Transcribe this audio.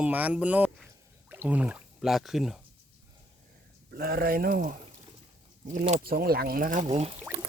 หมานบโน โอ้โหปลาขึ้น ปลาไรโน่ นี่รอบสองหลังนะครับผม